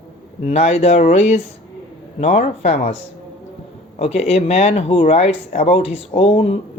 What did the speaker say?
Neither rich nor famous. Okay, a man who writes about his own.